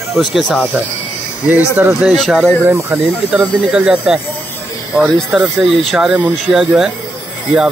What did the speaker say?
उसके साथ है। ये इस तरफ से इशारा इब्राहिम खलील की तरफ भी निकल जाता है और इस तरफ से ये इशारे मुंशिया जो है ये आप।